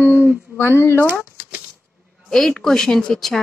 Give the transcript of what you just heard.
1లో 8 questions ఇచ్చారు.